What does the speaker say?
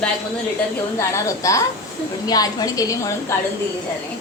बॅगमधून return घेऊन जाणार होता, पण मी आठवण केली म्हणून काढून दिली त्याने.